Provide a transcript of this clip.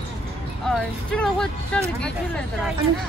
གཅིག་ལ་ཁོ་ཅག་ལ་གི་གཅིག་ལ་ད་ར།